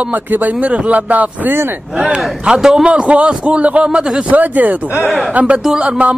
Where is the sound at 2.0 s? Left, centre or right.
Right.